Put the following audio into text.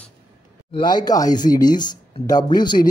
Like ICDs, WCD